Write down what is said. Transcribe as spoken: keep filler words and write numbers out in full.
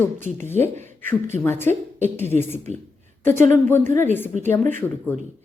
সবজি দিয়ে শুটকি মাছের একটি রেসিপি। তো চলুন বন্ধুরা, রেসিপিটি আমরা শুরু করি।